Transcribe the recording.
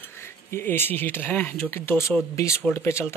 ये AC heater है जो कि 220 वोल्ट पे चलता।